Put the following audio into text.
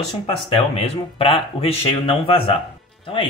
Fosse um pastel mesmo, para o recheio não vazar. Então é